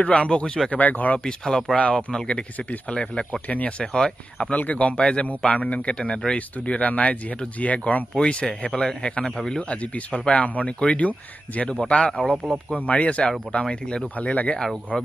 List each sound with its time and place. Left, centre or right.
0.0 s a man's voice: centre
0.7 s speech: left
1.2 s a man's voice: centre
3.3 s a man's voice: left
3.8 s speech: centre
4.6 s a man's voice: left
11.8 s speech: centre
12.7 s a man's voice: left
14.1 s speech: left